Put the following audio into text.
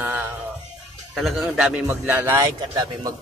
Talagang ang dami magla-like, ang dami.